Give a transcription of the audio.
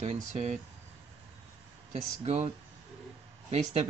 To insert, just go place the